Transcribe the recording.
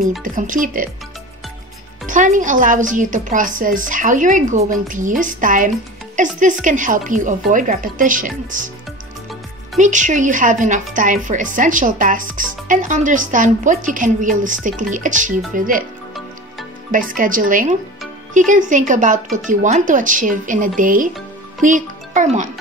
Need to complete it. Planning allows you to process how you are going to use time, as this can help you avoid repetitions. Make sure you have enough time for essential tasks and understand what you can realistically achieve with it. By scheduling, you can think about what you want to achieve in a day, week, or month.